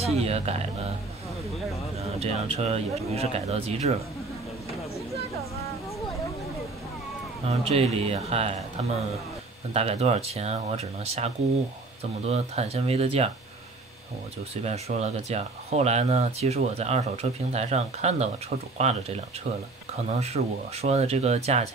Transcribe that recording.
器也改了，然后这辆车也属于是改到极致了。然后这里嗨，他们问大概多少钱，我只能瞎估。这么多碳纤维的件儿，我就随便说了个价。后来呢，其实我在二手车平台上看到车主挂着这辆车了，可能是我说的这个价钱。